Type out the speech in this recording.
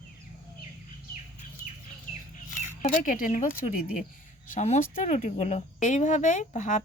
কেটে নেব ছুরি দিয়ে সমস্ত রুটিগুলো। এইভাবেই ভাপ।